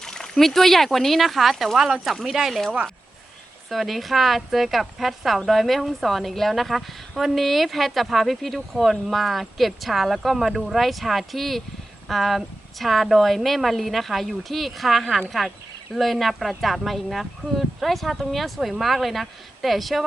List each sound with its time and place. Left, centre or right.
0.0 s a woman's voice: centre
3.7 s a woman's voice: centre